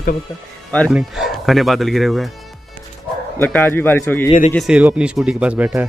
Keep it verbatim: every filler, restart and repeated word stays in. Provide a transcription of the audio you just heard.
बारिश नहीं, घने बादल घिरे हुए हैं, लगता है आज भी बारिश होगी। ये देखिए शेरू अपनी स्कूटी के पास बैठा है।